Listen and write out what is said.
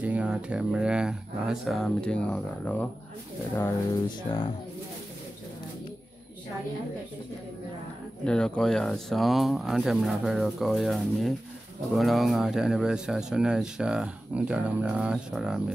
Nga hte maren, la sa mading nga ga law, da ru sha. Anhte raw kau ya zawn, anhte mara hpe raw kau ya mi, gunglau nga hte anhte hpe sa shangun ai sha, n ja lam na shaw la mi.